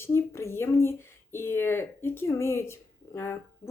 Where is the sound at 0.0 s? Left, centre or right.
Left.